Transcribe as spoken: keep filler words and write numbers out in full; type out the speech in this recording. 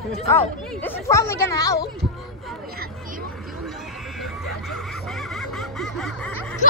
Oh, this is probably gonna help.